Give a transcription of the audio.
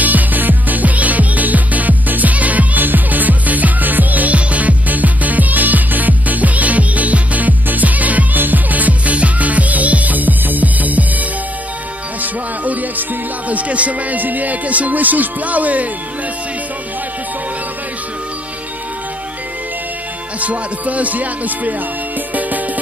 That's right, all the XD lovers, get some hands in the air, get some whistles blowing. Let's see some hypersoul elevation. That's right, the Thursday atmosphere.